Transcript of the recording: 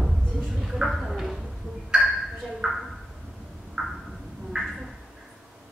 C'est une jolie couleur quand même. Moi, j'aime beaucoup. Enfin, je trouve.